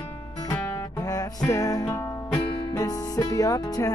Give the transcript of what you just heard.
Half step, Mississippi uptown.